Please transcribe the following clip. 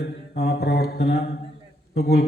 ആ പ്രവർത്തന.